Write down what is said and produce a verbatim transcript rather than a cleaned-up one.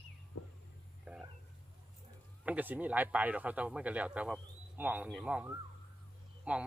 ก็ มันก็สิมีหลายปลายดอกครับแต่ว่ามันก็แล้วแต่ว่ามองมันนี่มองมัน มอง